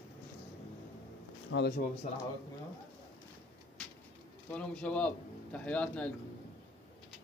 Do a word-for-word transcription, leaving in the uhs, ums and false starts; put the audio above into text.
هذا شباب هسه راح اوريكم اياه. شلونهم شباب؟ تحياتنا لكم.